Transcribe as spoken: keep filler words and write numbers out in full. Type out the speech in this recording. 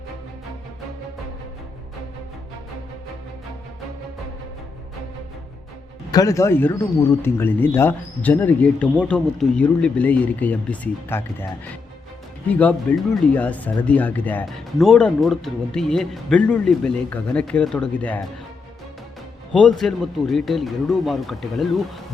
ಕಳೆದ ಎರಡು ಮೂರು ತಿಂಗಳಿನಿಂದ ಜನರಿಗೆ ಟೊಮೊಟೊ ಮತ್ತು ಈರುಳ್ಳಿ ಬೆಲೆ ಏರಿಕೆಯ ಬಿಸಿ ತಾಕಿದೆ. ಈಗ ಬೆಳ್ಳುಳ್ಳಿಯ ಸರದಿಯಾಗಿದೆ. ನೋಡ ನೋಡುತ್ತಿರುವಂತೆಯೇ ಬೆಳ್ಳುಳ್ಳಿ ಬೆಲೆ ಗಗನಕ್ಕೇರತೊಡಗಿದೆ. ಹೋಲ್ಸೇಲ್ ಮತ್ತು ರಿಟೇಲ್ ಎರಡೂ ಮಾರುಕಟ್ಟೆಗಳಲ್ಲೂ.